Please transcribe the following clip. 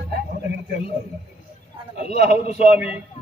ಅವನ ಹೆಂಡತಿ ಅಲ್ಲ ಅಲ್ಲ. ಅಲ್ಲ, ಹೌದು ಸ್ವಾಮಿ.